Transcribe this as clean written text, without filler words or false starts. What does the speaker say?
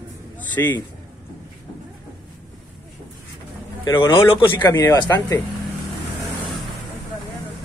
Sí. Pero con ojos locos sí caminé bastante.